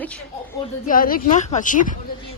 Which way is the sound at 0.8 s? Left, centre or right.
Left.